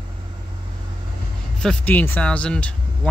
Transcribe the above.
15,000,